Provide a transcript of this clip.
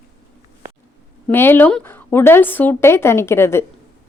மேலும் உடல் சூட்டை தணிக்கிறது.